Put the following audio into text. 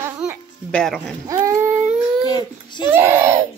Battle him. Yeah.